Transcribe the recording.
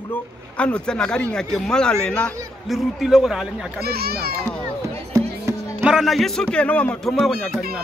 A no tsena ka dingakeng mola lena le rutile gore a le nyakane le dingaka. Marana Jesu ke ena wa mathomo ya go nyaka dingaka.